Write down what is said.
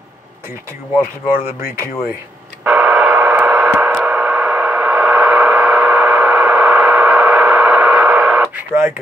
He wants to go to the BQE. Strike.